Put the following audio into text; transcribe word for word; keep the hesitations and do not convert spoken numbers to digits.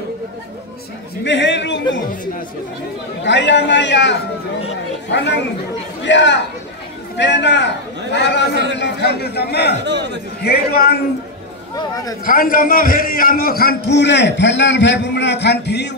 Meherumu Gayamaya Panang Ya Pena Parama Khandu Jama Heruang Khan jama pheri yamo khan pure phelar phepumra khan phi.